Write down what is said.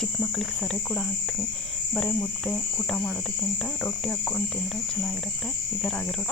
ಚಿಕ್ಕ ಮಕ್ಳಿಗೆ ಸರಿ ಕೂಡ ಹಾಕ್ತೀವಿ. ಬರೀ ಮುದ್ದೆ ಊಟ ಮಾಡೋದಕ್ಕಿಂತ ರೊಟ್ಟಿ ಹಾಕ್ಕೊಂಡು ತಿಂದರೆ ಚೆನ್ನಾಗಿರುತ್ತೆ. ಈಗ ರಾಗಿ ರೊಟ್ಟಿ.